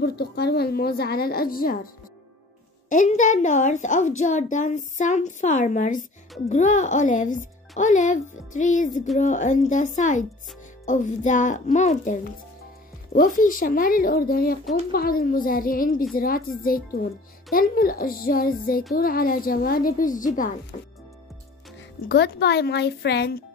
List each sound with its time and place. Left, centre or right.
0.0 s a woman's voice: left
2.9 s a child's voice: left
21.7 s a woman's voice: left